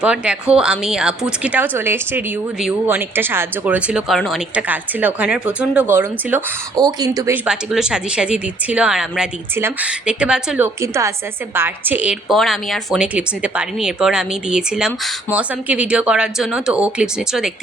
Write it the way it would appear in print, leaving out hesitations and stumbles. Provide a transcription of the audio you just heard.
পর দেখো আমি পুচকিটাও চলে এসছে, রিউ রিউ অনেকটা সাহায্য করেছিল, কারণ অনেকটা কাজ ছিল ওখানে, আর প্রচণ্ড গরম ছিল। ও কিন্তু বেশ বাটিগুলো সাজিয়ে সাজিয়ে দিচ্ছিল আর আমরা দিচ্ছিলাম। দেখতে পাচ্ছ লোক কিন্তু আস্তে আস্তে বাড়ছে। এরপর আমি আর ফোনে ক্লিপস নিতে পারিনি। এরপর আমি দিয়েছিলাম মৌসামকে ভিডিও করার জন্য, তো ও ক্লিপস নিচ্ছিল। দেখতে।